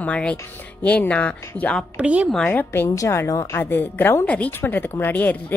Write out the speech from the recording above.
மழை. ஏன்னா அப்படியே மழை பெஞ்சாலும் அது கிரவுண்டை ரீச் பண்ணுறதுக்கு முன்னாடியே.